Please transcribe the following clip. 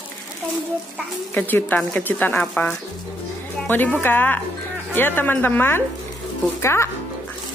Kejutan. Kejutan, kejutan apa? Mau dibuka? Ya teman-teman, buka.